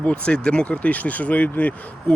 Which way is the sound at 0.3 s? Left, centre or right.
Centre.